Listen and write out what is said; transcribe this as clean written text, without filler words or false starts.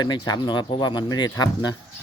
ไม่ช้ำนะครับ เพราะว่ามันไม่ได้ทับนะ